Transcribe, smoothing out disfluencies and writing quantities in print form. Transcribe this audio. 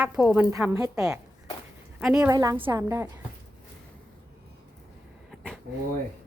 ากโพมันทำให้แตก อันนี้ไว้ล้างชามได้ โอ้ย